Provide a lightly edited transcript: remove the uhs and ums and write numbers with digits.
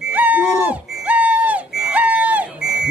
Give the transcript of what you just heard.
Nyuto.